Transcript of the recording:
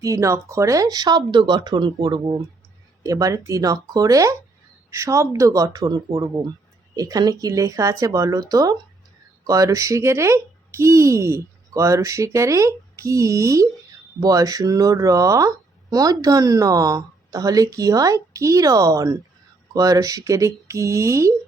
তিন অক্ষরে শব্দ গঠন করব। এবারে তিন অক্ষরে শব্দ গঠন করব। এখানে কি লেখা আছে বলো তো? কয়রসিকারে কি, কয়রসিকারে কি, বয়শূন্য র মূর্ধন্য, তাহলে কি হয়? কিরণ। কয়রসিকারে কি।